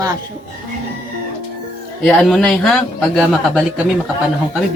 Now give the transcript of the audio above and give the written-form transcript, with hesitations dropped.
Aso. Hayaan mo, Nay, ha? Pag makabalik kami, makapanahon kami,